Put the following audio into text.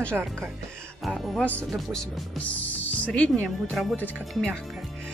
Жарко. А у вас, допустим, средняя будет работать как мягкая.